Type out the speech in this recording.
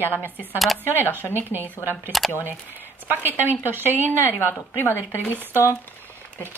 Ha la mia stessa passione, lascio il nickname sovraimpressione. Spacchettamento Shein è arrivato prima del previsto perché